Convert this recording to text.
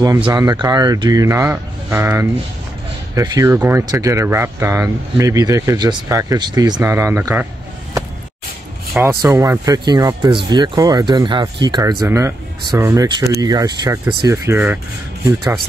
Emblems on the car or do you not? And if you were going to get it wrapped on, maybe they could just package these not on the car. Also, when picking up this vehicle, I didn't have key cards in it, so make sure you guys check to see if your new Tesla